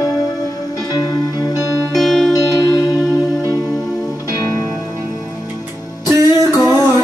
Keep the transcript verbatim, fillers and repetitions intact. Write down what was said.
뜨거울.